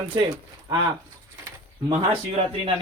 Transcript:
છે. આ મહાશિવરાત્રીના.